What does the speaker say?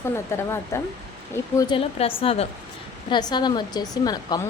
తర్వాత ఈ పూజలో ప్రసాదం వచ్చేసి మన.